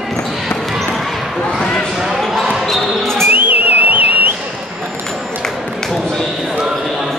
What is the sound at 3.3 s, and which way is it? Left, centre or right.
Whistle, right.